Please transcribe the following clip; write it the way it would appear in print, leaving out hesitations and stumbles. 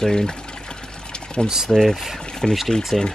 Soon, once they've finished eating.